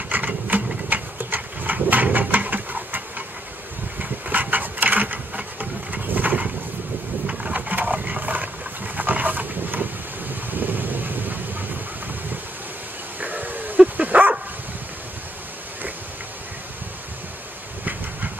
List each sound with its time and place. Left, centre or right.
0.1 s sewing machine: right
0.5 s a sound: right
4.0 s sewing machine: right
7.5 s vehicle: right
13.2 s dog: right